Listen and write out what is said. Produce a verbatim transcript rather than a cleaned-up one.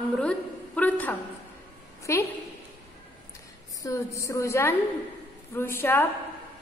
अमृत, पृथक। फिर सृजन, वृषभ।